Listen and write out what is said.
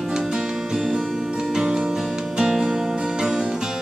(no speech)